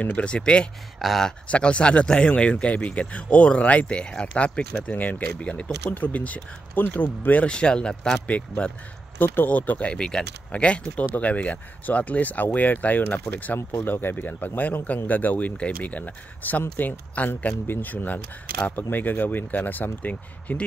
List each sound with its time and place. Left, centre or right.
0.0 s speech: left
0.9 s speech: centre
1.5 s speech: centre
7.4 s speech: centre
9.2 s speech: left
9.9 s speech: centre